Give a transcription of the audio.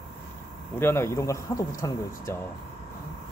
우리 아내가 이런 걸 하나도 못하는 거예요, 진짜.